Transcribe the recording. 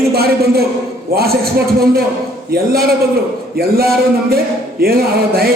ಬಾರಿ ಬಂದು, wash experts ಬಂದು, ಎಲ್ಲರೂ ಬಂದರು. ಎಲ್ಲರೂ ನಮಗೆ ಏನು ಅವರ ದಯ.